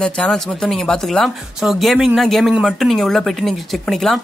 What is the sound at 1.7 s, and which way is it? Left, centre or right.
Speech, centre.